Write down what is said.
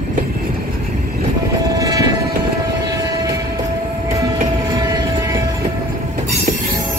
(no speech)